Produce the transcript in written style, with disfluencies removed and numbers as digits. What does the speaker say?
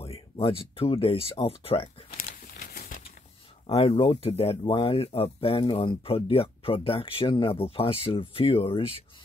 Was 2 days off track. I wrote that while a ban on production of fossil fuels